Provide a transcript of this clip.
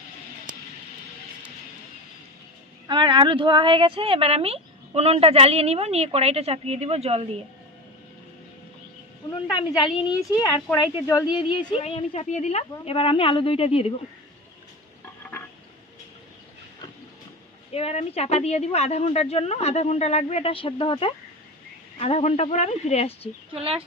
আমার আলু ধোয়া হয়ে গেছে। এবার আমি উনুনটা জ্বালিয়ে নিব, নিয়ে কড়াইটা চাপিয়ে দিব জল দিয়ে। উনুনটা আমি জ্বালিয়ে নিয়েছি আর কড়াইতে জল দিয়ে দিয়েছি, কড়াই আমি চাপিয়ে দিলাম। এবার আমি আলু দইটা দিয়ে দিব। এবার আমি চাপা দিয়ে দিব আধা ঘন্টার জন্য। আধা ঘন্টা লাগবে এটা সেদ্ধ হতে। আধা ঘন্টা পর আমি ফিরে আসছি। চলে।